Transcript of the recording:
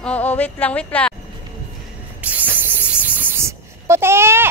Oo, wait lang, wait lang. Puti!